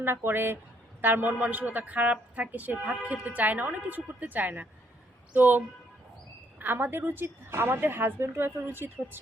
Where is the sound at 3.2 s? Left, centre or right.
Right.